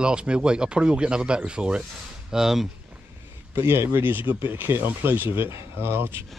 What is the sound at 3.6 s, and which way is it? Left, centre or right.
Speech, right.